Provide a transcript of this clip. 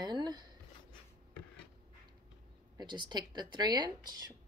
And I just take the 3-inch.